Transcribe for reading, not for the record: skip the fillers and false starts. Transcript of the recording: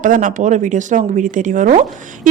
அப்போ தான் நான் போகிற வீடியோஸில் உங்கள் வீடு தேடி வரும்.